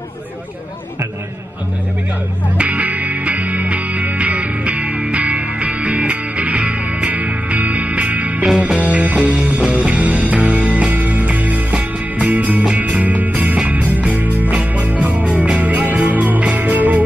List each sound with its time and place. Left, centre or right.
2.5 s music: right